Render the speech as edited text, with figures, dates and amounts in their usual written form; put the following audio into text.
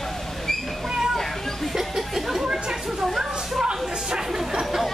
Well, the vortex was a little strong this time.